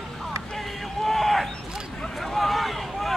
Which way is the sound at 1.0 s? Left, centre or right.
Centre.